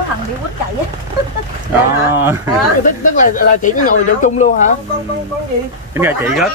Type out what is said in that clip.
Thằng bị quýnh chạy á. Tức là chị có ngồi vô chung luôn hả? Con gì? Tính ra chị rớt.